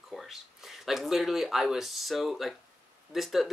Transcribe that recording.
Course. Like, literally, I was so, like, this.